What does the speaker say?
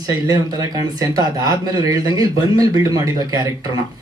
ಇಲ್ಲೇ ಒಂಥರ ಕಾಣಿಸ್ತೆ ಅಂತ. ಅದಾದ್ಮೇಲೆ ಇವ್ರು ಹೇಳ್ದಂಗೆ ಇಲ್ಲಿ ಬಂದ್ಮೇಲೆ ಬಿಲ್ಡ್ ಮಾಡಿದ ಕ್ಯಾರೆಕ್ಟರ್ನ.